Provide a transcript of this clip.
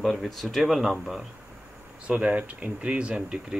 With suitable number so that increase and decrease.